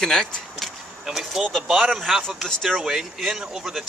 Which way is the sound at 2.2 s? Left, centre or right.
Centre.